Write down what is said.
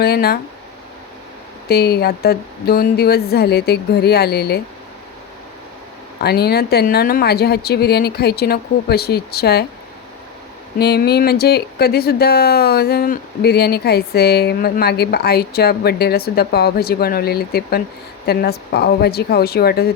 ना ते आता 2 दिवस झाले ते घरी आलेले आणि ना त्यांना ना माझ्या हातची बिर्याणी खायची ना खूप अशी इच्छा आहे. नेहमी म्हणजे कधीसुद्धा बिर्याणी खायचं आहे. मग मागे आईच्या बड्डेलासुद्धा पावभाजी बनवलेली, ते पण त्यांना पावभाजी खाऊशी वाटत होती.